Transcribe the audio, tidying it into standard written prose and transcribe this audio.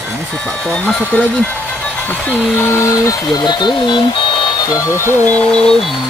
Ini si Pak Thomas satu lagi. Sis, dia berkeliling. Wow.